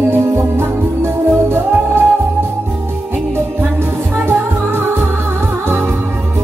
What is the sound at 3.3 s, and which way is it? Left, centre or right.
Music, right.